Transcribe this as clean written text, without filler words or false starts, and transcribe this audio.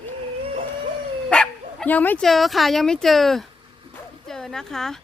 ยังไม่เจอค่ะ ยังไม่เจอ ไม่เจอนะคะ